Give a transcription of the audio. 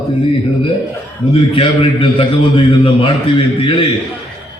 ಅಂತೇಳಿ ಹೇಳಿದೆ. ಮುಂದಿನ ಕ್ಯಾಬಿನೆಟ್ನಲ್ಲಿ ತಗೊಬಂದು ಇದನ್ನು ಮಾಡ್ತೀವಿ ಅಂತ ಹೇಳಿ.